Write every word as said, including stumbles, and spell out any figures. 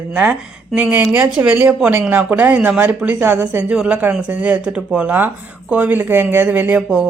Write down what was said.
இருந்தேன். நீங்கள் எங்கேயாச்சும் வெளியே போனீங்கன்னா கூட இந்த மாதிரி புளி சாதம் செஞ்சு உருளைக்கிழங்கு செஞ்சு எடுத்துகிட்டு போகலாம். கோவிலுக்கு எங்கேயாவது வெளியே போக.